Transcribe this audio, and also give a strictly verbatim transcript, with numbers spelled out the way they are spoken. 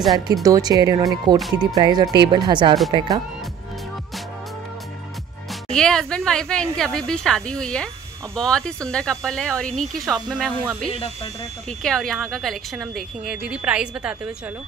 हज़ार की दो चेयर उन्होंने कोट की थी प्राइस और टेबल हज़ार रुपये का। ये हस्बैंड वाइफ है, इनकी अभी भी शादी हुई है और बहुत ही सुंदर कपल है और इन्हीं की शॉप में मैं हूँ अभी, ठीक है। और यहाँ का कलेक्शन हम देखेंगे। दीदी प्राइस बताते हुए चलो।